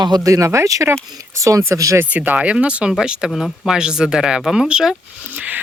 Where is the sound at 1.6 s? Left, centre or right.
Right.